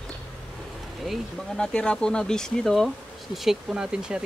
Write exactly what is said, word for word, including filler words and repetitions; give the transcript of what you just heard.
Okay, mga natira po na base nito, i-shake po natin siya.